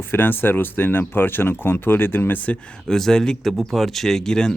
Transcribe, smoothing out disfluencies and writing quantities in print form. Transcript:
Fren servosu denilen parçanın kontrol edilmesi, özellikle bu parçaya giren